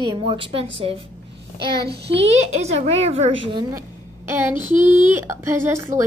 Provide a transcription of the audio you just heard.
More expensive. And he is a rare version, and he possesses.